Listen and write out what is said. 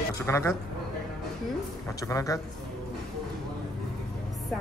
What you gonna get? What you gonna get?